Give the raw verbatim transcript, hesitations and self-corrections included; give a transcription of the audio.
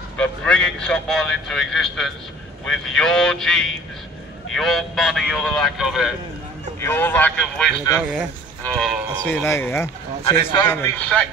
But bringing someone into existence with your genes, your money or the lack of it, your lack of wisdom. Go, yeah. Oh. I'll see you later, yeah? Cheers And it's for coming. only.